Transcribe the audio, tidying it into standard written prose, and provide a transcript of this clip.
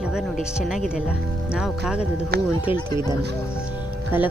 Flower ನೋಡಿ ಎಷ್ಟು ಚೆನ್ನಾಗಿದೆ ಅಲ್ಲ. ನಾವು ಕಾಗದದ ಹೂವು ಅಂತ ಹೇಳ್ತೀವಿ ಇದನ್ನು. ಕಲರ್.